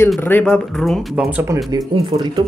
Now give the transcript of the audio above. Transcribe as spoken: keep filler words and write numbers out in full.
El Reverb Room vamos a ponerle un forrito.